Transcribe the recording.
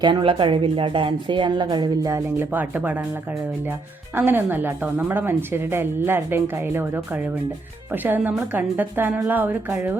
ക്കാനുള്ള കഴിവില്ല, ഡാൻസ് ചെയ്യാനുള്ള കഴിവില്ല, അല്ലെങ്കിൽ പാട്ട് പാടാനുള്ള കഴിവില്ല, അങ്ങനെയൊന്നുമല്ല കേട്ടോ. നമ്മുടെ മനുഷ്യരുടെ എല്ലാവരുടെയും കയ്യിൽ ഓരോ കഴിവുണ്ട്. പക്ഷെ അത് നമ്മൾ കണ്ടെത്താനുള്ള ആ ഒരു കഴിവ്.